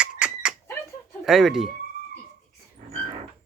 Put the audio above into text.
এই বেটি।